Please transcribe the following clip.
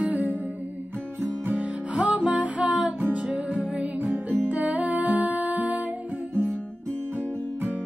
Hold my hand during the day.